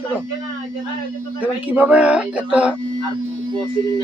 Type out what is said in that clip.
দেখুন কিভাবে একটা।